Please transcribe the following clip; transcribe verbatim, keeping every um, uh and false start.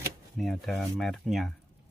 Ini ada mereknya.